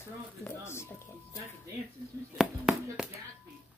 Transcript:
This, okay.